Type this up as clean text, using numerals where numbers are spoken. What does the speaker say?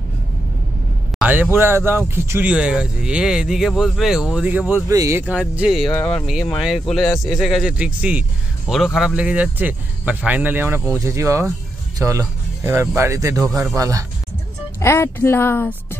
আরে পুরো একদম খিচুড়ি হয়ে গেছে, এ এদিকে বসবে, ও ওদিকে বসবে, এ কাঁদছে, এবার আবার মেয়ে মায়ের কোলে এসে গেছে ট্রিক্সি, ওরও খারাপ লেগে যাচ্ছে। বাট ফাইনালি আমরা পৌঁছেছি বাবা। চলো এবার বাড়িতে ঢোকার পালা। At last.